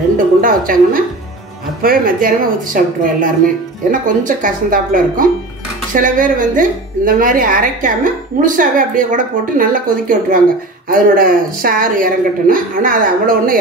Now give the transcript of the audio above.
2 குண்டா வச்சாங்கன்னா அப்போவே மத்தியானமே ஊற்றி சாப்பிட்ருவோம் எல்லாருமே. ஏன்னா கொஞ்சம் கசந்தாப்புல இருக்கும். சில பேர் வந்து இந்த மாதிரி அரைக்காமல் முழுசாகவே அப்படியே கூட போட்டு நல்லா கொதிக்க விட்ருவாங்க. அதனோட சாறு இறங்கட்டணும். ஆனால் அது அவ்வளோ ஒன்றும்.